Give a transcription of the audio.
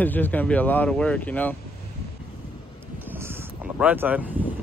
It's just gonna be a lot of work, you know. On the bright side,